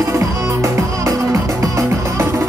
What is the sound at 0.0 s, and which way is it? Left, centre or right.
Music, right.